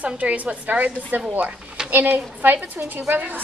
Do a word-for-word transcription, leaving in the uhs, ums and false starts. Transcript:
Sumter is what started the Civil War. In a fight between two brothers.